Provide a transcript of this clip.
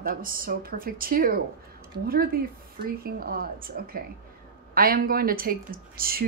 That was so perfect too. What are the freaking odds? Okay. I am going to take the two.